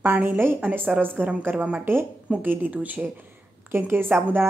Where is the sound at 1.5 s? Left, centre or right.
Right.